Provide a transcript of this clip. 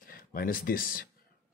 minus this.